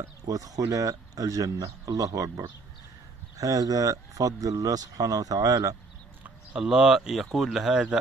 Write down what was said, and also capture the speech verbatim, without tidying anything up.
وادخلا الجنة. الله أكبر. هذا فضل الله سبحانه وتعالى. الله يقول لهذا.